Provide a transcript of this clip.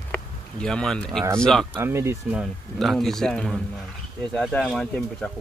Yeah, man, exact. I made this, man. That is it, man. Yes, at time and temperature.